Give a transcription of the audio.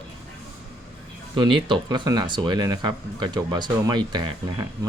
ตัวนี้ตกลักษณะสวยเลยนะครับ กระจก bezel ไม่แตกนะฮะ